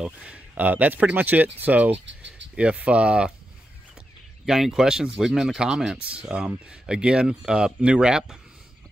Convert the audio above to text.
That's pretty much it. So if you got any questions, leave them in the comments. Again, new wrap.